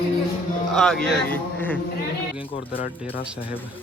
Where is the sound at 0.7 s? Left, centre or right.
Centre.